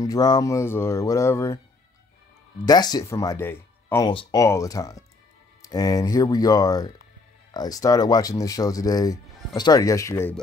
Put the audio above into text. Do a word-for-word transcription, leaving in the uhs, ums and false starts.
Dramas or whatever. That's it for my day almost all the time. And here we are. I started watching this show today. I started yesterday, but